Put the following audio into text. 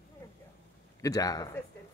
There we go. Good job. Assistant.